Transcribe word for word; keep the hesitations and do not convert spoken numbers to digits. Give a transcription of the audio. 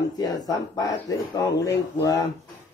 เสียสามปาเสียงตองเล่งกัว.